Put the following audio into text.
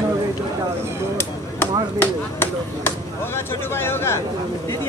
होगा छोटू भाई होगा।